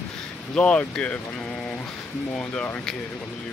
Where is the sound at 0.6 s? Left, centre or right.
Centre.